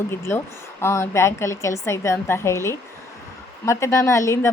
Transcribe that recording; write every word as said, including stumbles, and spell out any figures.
ಹೋಗಿದ್ಲು, ಬ್ಯಾಂಕಲ್ಲಿ ಕೆಲಸ ಇದೆ ಅಂತ ಹೇಳಿ. ಮತ್ತು ನಾನು ಅಲ್ಲಿಂದ.